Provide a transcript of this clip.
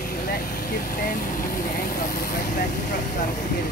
Give Ben give me the anchor. I'll put it right back in the truck so I don't forget it.